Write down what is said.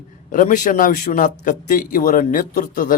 ರಮೇಶಣ್ಣ ವಿಶ್ವನಾಥ್ ಕತ್ತಿ ಇವರ ನೇತೃತ್ವದಲ್ಲಿ.